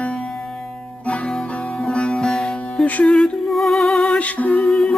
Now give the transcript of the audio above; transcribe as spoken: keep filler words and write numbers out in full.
Düşürdün aşkın.